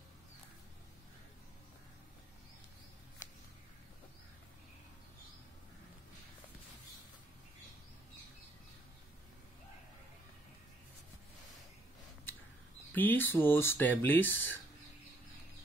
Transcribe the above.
Peace was established.